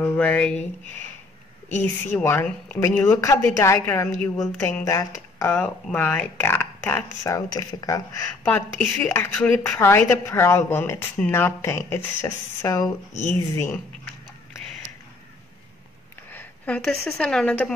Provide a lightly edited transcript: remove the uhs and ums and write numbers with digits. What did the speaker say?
Very easy one. When you look at the diagram, you will think that, oh my god, that's so difficult. But if you actually try the problem, it's nothing. It's just so easy. Now this is another